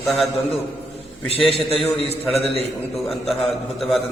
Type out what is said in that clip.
ಅಂತಹದ್ದೊಂದು ವಿಶೇಷತೆಯೂ ಈ ಸ್ಥಳದಲ್ಲಿ ಉಂಟು. ಅಂತಹ ಅದ್ಭುತವಾದ.